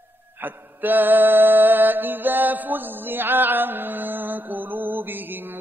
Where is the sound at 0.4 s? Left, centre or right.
Right.